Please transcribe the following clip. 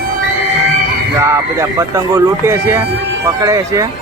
આ બધા પતંગો લૂંટે છે, પકડે છે.